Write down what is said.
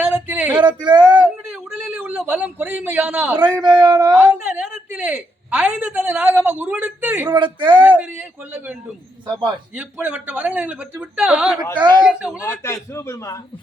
நேரத்திலே உன்னுடைய உடலிலே உள்ள பலம் குறையுமையானால் அந்த நேரத்திலே 5 தலை நாகமாக உருவெடுத்து எதிரியை கொல்ல வேண்டும். சபாஷ். இப்படிப்பட்ட வரங்களை பெற்றுவிட்டால் இந்த உலகத்தில் சூப்பர்மா.